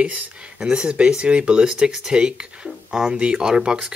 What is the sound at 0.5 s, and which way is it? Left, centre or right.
Speech, centre.